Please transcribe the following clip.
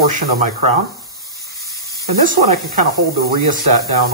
Portion of my crown. And this one I can kind of hold the rheostat down